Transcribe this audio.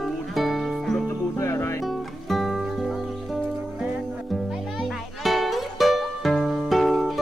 อุดมสมบูรณ์ด้วยอะไร ไปเลย